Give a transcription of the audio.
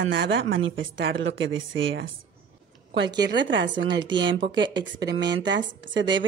Nada manifestar lo que deseas. Cualquier retraso en el tiempo que experimentas se debe